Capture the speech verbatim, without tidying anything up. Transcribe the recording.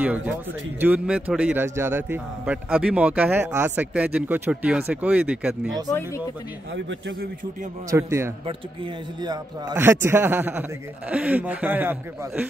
हो गया। जून में थोड़ी रश ज़्यादा थी, बट अभी मौका है, आ सकते हैं जिनको छुट्टियों से कोई दिक्कत नहीं है। कोई दिक्कत नहीं। अभी बच्चों की भी छुट्टियां छुट्टियां बढ़ चुकी हैं, इसलिए आप अच्छा अभी मौका है आपके पास।